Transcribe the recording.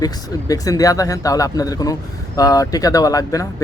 Vaccine দেওয়া থাকেন তাহলে আপনাদের কোনো টিকা দেওয়া লাগবে না।